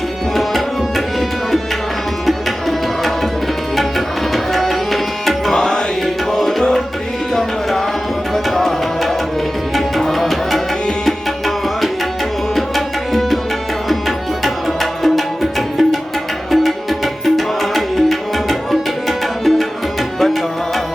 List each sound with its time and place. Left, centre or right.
0.3 s tabla: centre
2.2 s tabla: centre
5.5 s tabla: centre
7.3 s tabla: centre
14.4 s music: centre
17.2 s tabla: centre